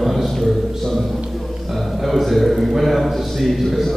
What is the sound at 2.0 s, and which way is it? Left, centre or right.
A man's voice, centre.